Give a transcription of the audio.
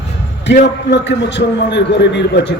কে আপনাকে মুসলমানের ঘরে নির্বাচিত?